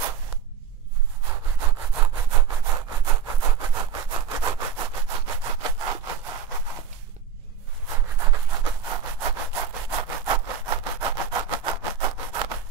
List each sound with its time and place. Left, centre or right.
1.2 s sawing: right
7.8 s rub: right